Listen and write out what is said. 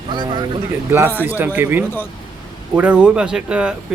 Glass system cabin. ওটার ওই পাশে একটা।